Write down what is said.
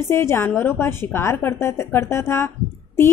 से जानवरों का शिकार करता था।